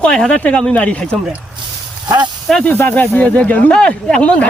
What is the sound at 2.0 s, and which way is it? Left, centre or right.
Speech, right.